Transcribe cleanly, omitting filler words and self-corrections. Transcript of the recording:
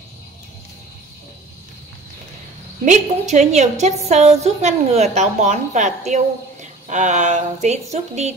Mít cũng chứa nhiều chất xơ giúp ngăn ngừa táo bón và dễ giúp đi.